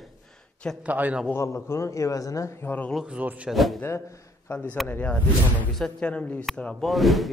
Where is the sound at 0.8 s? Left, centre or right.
Right.